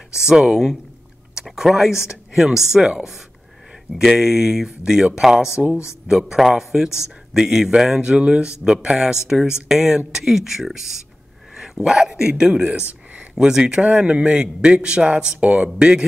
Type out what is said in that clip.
So Christ himself gave the apostles, the prophets, the evangelists, the pastors, and teachers. Why did he do this? Was he trying to make big shots or big